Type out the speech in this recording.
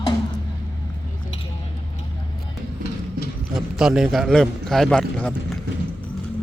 ครับตอนนี้ก็เริ่มขายบัตรแล้วครับ